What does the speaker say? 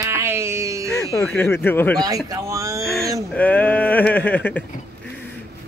Oh, keren betul. Baik kawan.